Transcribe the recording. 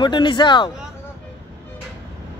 একটু নিচাও।